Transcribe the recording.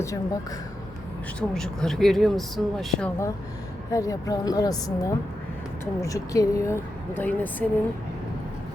Bak şu tomurcukları görüyor musun? Maşallah. Her yaprağın arasından tomurcuk geliyor. Bu da yine senin.